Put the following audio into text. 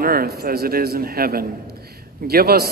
Earth as it is in heaven. Give us